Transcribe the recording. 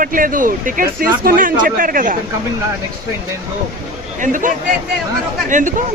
ఇవ్వట్లేదు, టికెట్స్ తీసుకున్నా అని చెప్పారు కదా. Come in next train, then go. ఎందుకు? ఎందుకు?